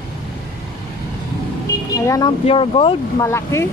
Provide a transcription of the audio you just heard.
Ayan ang Puregold, malaki.